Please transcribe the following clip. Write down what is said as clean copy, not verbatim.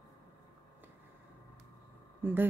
До